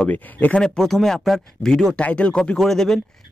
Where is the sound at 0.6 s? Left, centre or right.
Centre.